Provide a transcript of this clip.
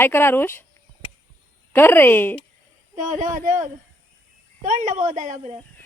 काय कर आरुष, कर रे. तोंड लपवतात आपलं.